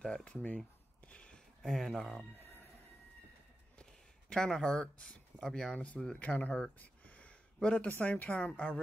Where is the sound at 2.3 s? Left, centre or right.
Left.